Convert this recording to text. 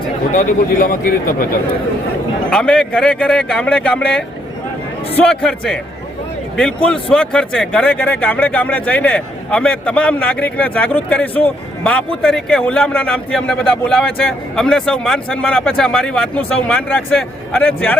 છોટાઉદેપુર જિલ્લામાં કેવી રીતના પ્રચાર કરશો? અમે ઘરે ઘરે, ગામડે ગામડે, સ્વખર્ચે, બિલકુલ સ્વખર્ચે ઘરે ઘરે, ગામડે ગામડે જઈને અમે તમામ નાગરિકને જાગૃત કરીશું. બાપુ તરીકે હુલામણા નામથી અમને બધા બોલાવે છે, અમને સૌ માન સન્માન આપે છે, અમારી વાતનું સૌ માન રાખશે અને જ્યારે